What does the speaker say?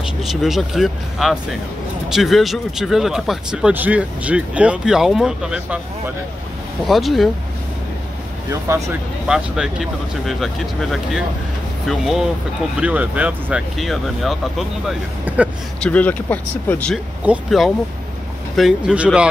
Eu te vejo aqui. Ah, sim. Te vejo aqui, participa de Corpo e Alma. Eu também faço, pode ir? Pode ir. Eu faço parte da equipe do Te Vejo Aqui. Te Vejo Aqui filmou, cobriu o evento, Zequinha, Daniel, tá todo mundo aí. Te Vejo Aqui participa de Corpo e Alma. Tem no jurado.